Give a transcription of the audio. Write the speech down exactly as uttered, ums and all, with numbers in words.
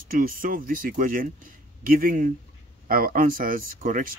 To solve this equation, giving our answers correct.